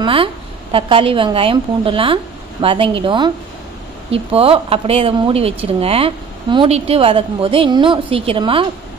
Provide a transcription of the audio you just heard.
தக்காளி வெங்காயம் பூண்டுலாம் வதங்கிடும். இப்போது அப்படியே அதை மூடி வச்சிடுங்க. மூடிட்டு வதக்கும்போது இன்னும் சீக்கிரமாக.